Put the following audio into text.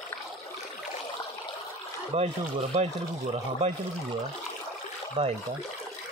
بایل ته وګوره، بایل ته لږ وګوره، ها بایل ته لږ وګوره، بایل ته.